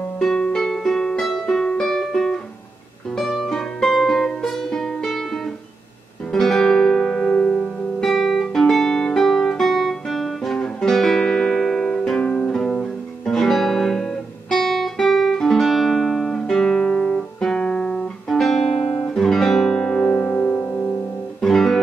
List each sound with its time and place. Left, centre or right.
0.2 s music: centre
6.3 s music: centre
13.3 s music: centre
14.5 s guitar: centre
15.6 s music: centre
18.4 s music: centre; by 20.2 s left
20.2 s music: left
21.4 s music: centre